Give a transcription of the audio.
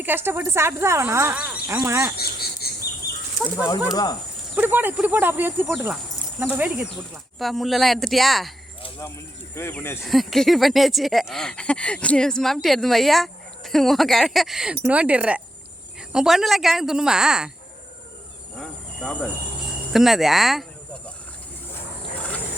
கஷ்டப்பட்டு சாப்பிட்டு தான் ஆகணும். ஆமாம், இப்படி போடு, இப்படி போடு, அப்படி எடுத்து போட்டுக்கலாம். நம்ம வேடிக்கை எடுத்து போட்டுக்கலாம். இப்போ முள்ளெல்லாம் எடுத்துட்டியா? கிளீன் பண்ணியாச்சு. மம்டி எடுத்து ஐயா, உன் கிழ நோண்டிடுற. உன் பொண்ணுலாம் கிழங்கு துண்ணுமா? சாப்பிடாது. துண்ணாதா?